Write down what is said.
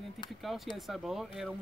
Identificado si El Salvador era un